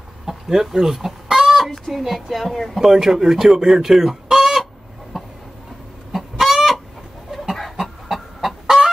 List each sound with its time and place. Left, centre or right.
0.3 s chicken: centre
1.7 s a woman's voice: centre
2.8 s speech: centre
5.1 s a sound: centre
6.1 s chicken: centre
8.1 s chicken: centre